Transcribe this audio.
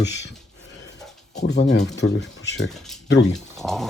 Już. Kurwa, nie wiem, który posiek. Drugi.